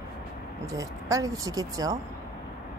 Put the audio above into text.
이제 빨개지겠죠.